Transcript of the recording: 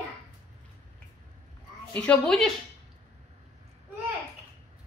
Еще будешь? Нет.